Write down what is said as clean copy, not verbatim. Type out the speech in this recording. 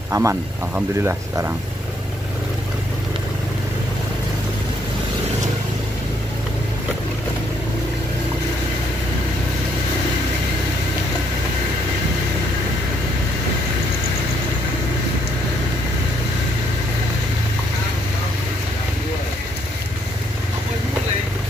Aman, alhamdulillah sekarang.